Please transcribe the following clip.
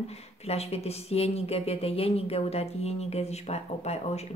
Vielleicht wird derjenige oder diejenige sich bei euch.